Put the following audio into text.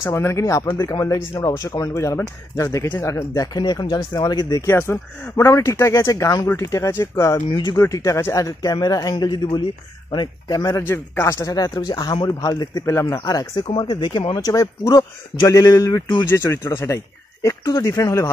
রক্ষাবন্ধনকে নিয়ে আপনাদের কেমন লাগছে সিনেমাটা অবশ্যই কমেন্ট করে জানাবেন। যারা দেখেছেন আর দেখেনি এখন জানেন সিনেমা লাগে দেখে আসুন। মোটামুটি ঠিকঠাকই আছে, গানগুলো ঠিকঠাক আছে, মিউজিকগুলো ঠিকঠাক আছে। আর ক্যামেরা অ্যাঙ্গেল যদি বলি, মানে ক্যামেরার যে কাজটা সেটা এত বেশি আহামরি ভালো দেখতে পেলাম না। আর অক্ষয় কুমারকে দেখে মনে হচ্ছে ভাই পুরো জলি এলএলবি 2 যে চরিত্রটা সেটাই, একটু তো ডিফারেন্ট হলে ভালো।